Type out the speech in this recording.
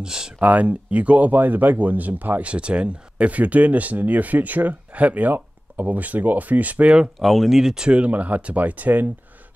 And you got to buy the big ones in packs of 10. If you're doing this in the near future, hit me up. I've obviously got a few spare. I only needed 2 of them and I had to buy 10.